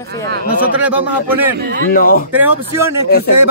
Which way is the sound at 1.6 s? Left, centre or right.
Right.